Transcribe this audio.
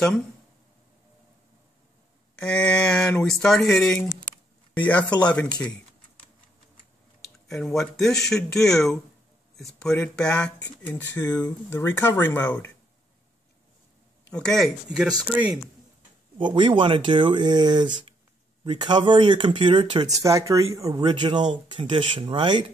And we start hitting the F11 key. And what this should do is put it back into the recovery mode. Okay, you get a screen. What we want to do is recover your computer to its factory original condition, right?